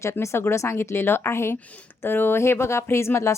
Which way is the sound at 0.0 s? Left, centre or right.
Left.